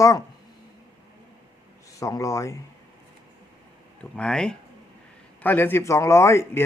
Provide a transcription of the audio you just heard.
ต้อง 200 ถูกไหม ถ้าเหรียญ10 200เหรียญ